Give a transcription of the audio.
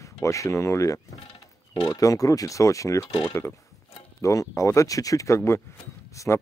Вообще на нуле. Вот, и он крутится очень легко, вот этот. Да, а вот этот чуть-чуть как бы.